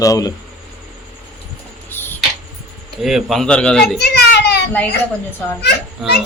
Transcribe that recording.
రావులు ఏ పంచదార కదా అది. లైట్గా కొంచెం సాల్ట్.